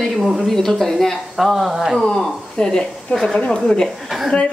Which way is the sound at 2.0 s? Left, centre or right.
Centre.